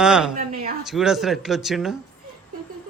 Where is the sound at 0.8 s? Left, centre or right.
Centre.